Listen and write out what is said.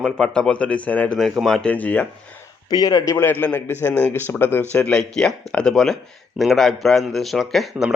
പട്ട പോലത്തെ ഡിസൈനായിട്ട് നിങ്ങൾക്ക് മാറ്റുകയും ചെയ്യാം. അപ്പോൾ ഈ ഒരു അടിപൊളിയായിട്ടുള്ള നെക്ക് ഡിസൈൻ നിങ്ങൾക്ക് ഇഷ്ടപ്പെട്ടാൽ തീർച്ചയായിട്ടും ലൈക്ക് ചെയ്യുക. അതുപോലെ നിങ്ങളുടെ അഭിപ്രായ നിർദ്ദേശങ്ങളൊക്കെ നമ്മുടെ